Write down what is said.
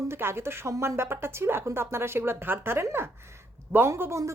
আগে তো সম্মান ব্যাপারটা ছিল, এখন তো আপনারা সেগুলো ধার ধারেন না। বঙ্গবন্ধু।